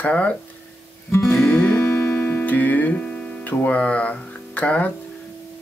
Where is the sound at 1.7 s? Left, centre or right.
Left; by 3.5 s centre.